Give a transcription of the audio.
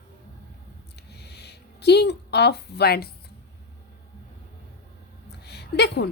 King of wands. দেখুন।